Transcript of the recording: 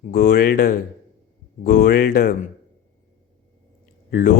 Gold, gold.